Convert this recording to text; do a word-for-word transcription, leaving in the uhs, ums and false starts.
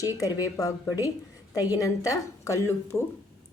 కరివేపాకు పొడి, తగినంత కల్లుప్పు.